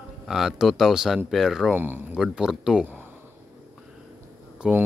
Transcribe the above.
2,000 per room, good for 2. Kung